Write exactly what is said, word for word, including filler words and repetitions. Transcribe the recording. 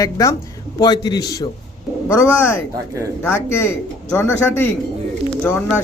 একদম পঁয়ত্রিশশো। বড় ভাই। ঢাকে। ঢাকে ঝর্ণা শাটিং, ঝর্ণা।